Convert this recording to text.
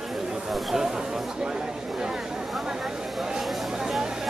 Haar zus of wat?